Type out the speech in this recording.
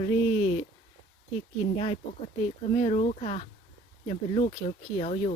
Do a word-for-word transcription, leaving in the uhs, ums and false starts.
รี่ ที่กินได้ปกติก็ไม่รู้ค่ะ ยังเป็นลูกเขียวๆอยู่